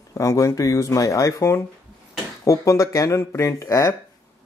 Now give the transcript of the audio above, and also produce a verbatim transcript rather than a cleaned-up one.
I'm going to use my iPhone. Open the Canon Print app.